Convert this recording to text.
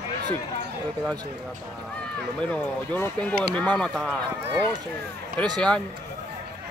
Sí, puede quedarse hasta, por lo menos yo lo tengo en mi mano hasta 12, 13 años.